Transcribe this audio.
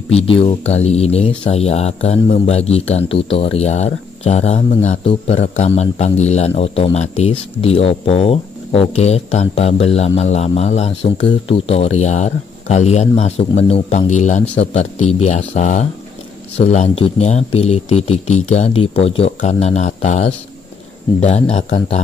Video kali ini saya akan membagikan tutorial cara mengatur perekaman panggilan otomatis di Oppo. Oke, tanpa berlama-lama langsung ke tutorial. Kalian masuk menu panggilan seperti biasa. Selanjutnya pilih titik tiga di pojok kanan atas dan akan